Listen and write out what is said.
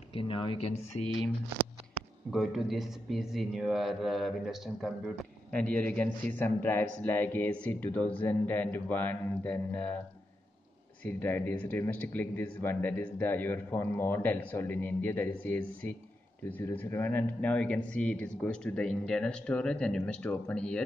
Okay, now you can see, go to this PC in your Windows 10 computer, and here you can see some drives like AC2001, then C drive D. So you must click this one, that is the your phone model sold in India, that is AC2001. And now you can see it is goes to the internal storage, and you must open here.